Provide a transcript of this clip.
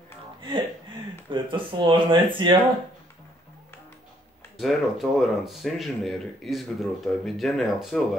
Это сложная тема. Zero tolerances inženieri, izgudrotāji bija ģeniāli cilvēki.